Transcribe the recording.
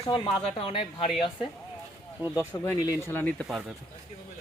সকল মাজাটা অনেক ভারী আছে, কোনো দর্শক ভাই নিলে ইনশাল্লাহ নিতে পারবে।